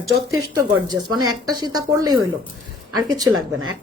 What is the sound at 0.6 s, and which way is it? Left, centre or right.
Speech, centre.